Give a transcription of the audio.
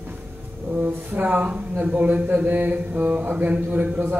FRA, neboli tedy Agentury pro